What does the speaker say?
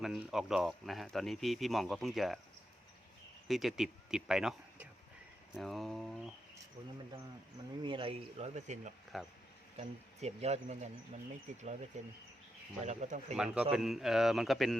มันออกดอกนะฮะตอนนี้พี่หม่องก็เพิ่งจะติดไปเนาะ ครับ อ๋อ พวกนี้มันไม่มีอะไร100%หรอก ครับ การเสียบยอดเหมือนกันมันไม่ติด100%แต่เราก็ต้องพยายาม มันก็เป็น ซ่อม มันก็เป็น